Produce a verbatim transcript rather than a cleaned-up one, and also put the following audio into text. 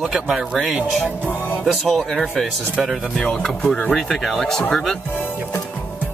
Look at my range. This whole interface is better than the old computer. What do you think, Alex? Improvement? Yep.